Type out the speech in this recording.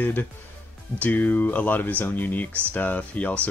Did do a lot of his own unique stuff. He also